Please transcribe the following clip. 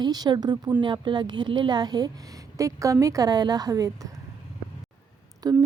षड्रिपूंनी आपल्याला घेरलेले आहे ते कमी करायला हवेत. तुम्ही.